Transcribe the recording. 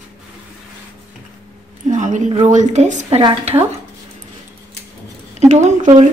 Now we'll roll this paratha. Don't roll